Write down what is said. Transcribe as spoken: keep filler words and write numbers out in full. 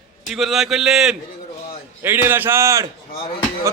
কি করে জয় করলেন? এইটা না ষাড়।